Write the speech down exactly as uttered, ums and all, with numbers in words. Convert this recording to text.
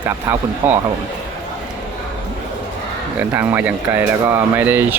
กราบเท้าคุณพ่อครับผม เดินทางมาอย่างไกลแล้วก็ไม่ได้